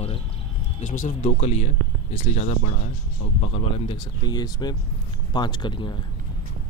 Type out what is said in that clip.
है। इसमें सिर्फ 2 कली है इसलिए ज़्यादा बड़ा है। और बगल वाले में देख सकते हैं ये इसमें 5 कलियाँ हैं।